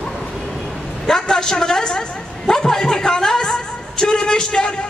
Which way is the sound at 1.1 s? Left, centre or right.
Centre.